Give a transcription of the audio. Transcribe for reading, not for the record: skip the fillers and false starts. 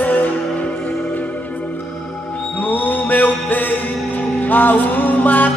No meu peito há uma.